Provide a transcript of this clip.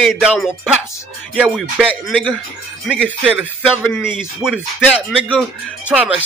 Down with Pops. Yeah, we back, nigga. Nigga said the 70s. What is that, nigga? Trying to